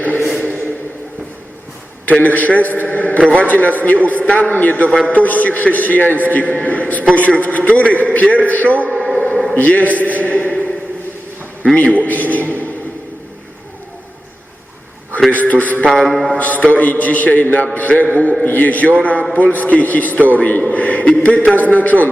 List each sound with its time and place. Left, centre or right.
2.0 s a man's voice: left
9.1 s a sound: left
9.6 s a man's voice: left
11.8 s a man's voice: left
15.3 s a man's voice: left
15.8 s mantra: centre
16.4 s a man's voice: left